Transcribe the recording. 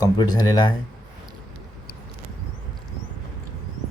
Complete झालेला आहे.